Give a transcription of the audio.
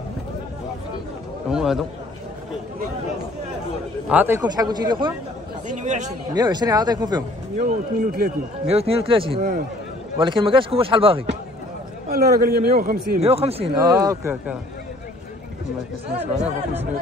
هما هادو. عاطيكم شحال قلتي لي خويا؟ عطيني 120. 120 عاطيكم فيهم. 132. 132. ولكن ما قالش هو شحال باغي. لا راه قال لي 150. 150. OK. 7500.